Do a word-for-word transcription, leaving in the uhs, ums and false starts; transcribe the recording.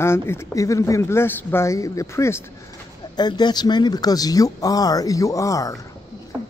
And it even been blessed by the priest. And that's mainly because you are, you are.